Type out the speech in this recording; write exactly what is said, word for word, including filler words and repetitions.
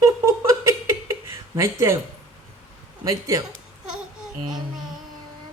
ไม่เจ็บ ไม่เจ็บ อืม